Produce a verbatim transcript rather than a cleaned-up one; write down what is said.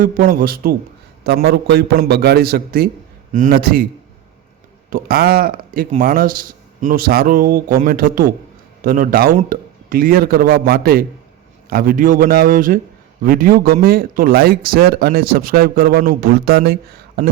પણ વસ્તુ તમારું કંઈ પણ બગાડી શકતી નથી. તો આ એક માણસનો સારો એવો કોમેન્ટ હતો, તો એનો ડાઉટ ક્લિયર કરવા માટે આ વિડીયો બનાવ્યો છે. વિડીયો ગમે તો લાઈક, શેર અને સબસ્ક્રાઈબ કરવાનું ભૂલતા નહીં અને.